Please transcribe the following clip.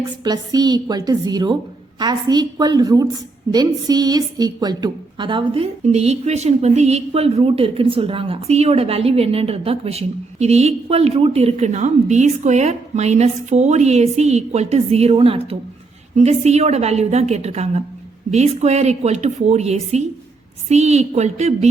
X plus c equal to 0 has equal roots, then c is equal to. அதாவது இந்த ஈக்குவேஷனுக்கு வந்து equal root இருக்குன்னு சொல்றாங்க. C யோட வேல்யூ என்னன்றது தான் கொஷின். இது ஈக்குவல் ரூட் இருக்குன்னா b square minus 4ac equal to 0ன்னு அர்த்தம். இங்க c யோட வேல்யூ தான் கேட்டிருக்காங்க. B square equal to 4ac, c equal to b.